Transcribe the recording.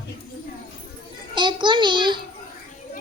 ए कोण आहे?